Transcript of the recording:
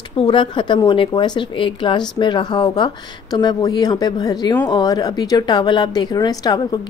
पूरा ख़त्म होने को है, सिर्फ एक ग्लास इसमें रहा होगा तो मैं वही यहाँ पे भर रही हूँ। और अभी जो टॉवल आप देख रहे हो ना, इस टॉवल को